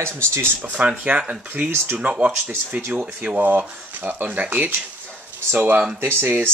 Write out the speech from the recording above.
Guys, Mr. Superfan here, and please do not watch this video if you are underage. So this is